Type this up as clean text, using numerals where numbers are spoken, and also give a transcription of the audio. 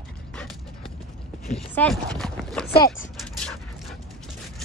Sit. Sit.